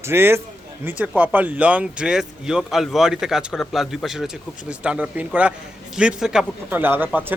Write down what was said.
Dress, নিচের copper long dress, yoke all বডিতে কাজ করা, প্লাস দুই পাশে রয়েছে খুব সুন্দর স্ট্যান্ডার্ড প্রিন্ট করা, স্লিভসের কাপড় টোটালি আলাদা পাচ্ছেন।